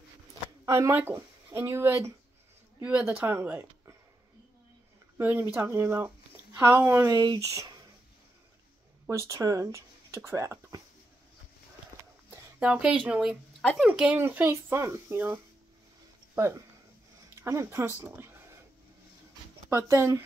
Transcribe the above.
I'm Michael, and you read the title right. We're going to be talking about how our age was turned to crap. Now, occasionally, I think gaming is pretty fun, you know, but I meant personally. But then,